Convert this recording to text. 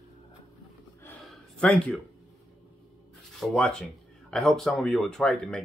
Thank you for watching. I hope some of you will try to make